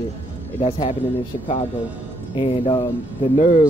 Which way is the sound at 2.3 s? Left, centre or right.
Left.